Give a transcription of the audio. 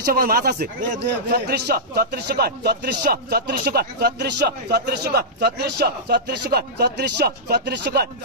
মাছ আছে। 3600, 3600 কয়, 3600, 3600 কয়, 3600, 3600 কয়, 3600, 3600 কয়, 3600, 3600 কয়।